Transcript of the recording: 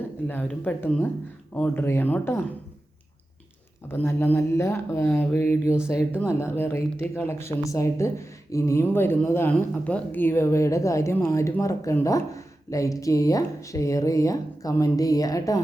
എല്ലാവരും പെട്ടെന്ന് ഓർഡർ ചെയ്യണം കേട്ടോ. അപ്പോൾ നല്ല നല്ല വീഡിയോസായിട്ട് നല്ല വെറൈറ്റി കളക്ഷൻസായിട്ട് ഇനിയും വരുന്നതാണ്. അപ്പോൾ ഗീവ് അവേയുടെ കാര്യം ആരും മറക്കണ്ട. ലൈക്ക് ചെയ്യുക, ഷെയർ ചെയ്യുക, കമൻറ്റ് ചെയ്യുക കേട്ടോ.